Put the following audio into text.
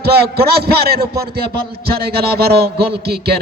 ক্রসবারের উপর দিয়ে বল চলে গেল আবারও গোল কিকের।